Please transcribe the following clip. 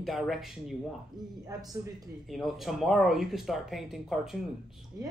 Direction you want. Absolutely. You know, tomorrow you could start painting cartoons.